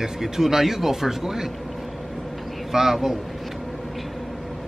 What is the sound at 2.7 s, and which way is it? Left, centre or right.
Speech, centre.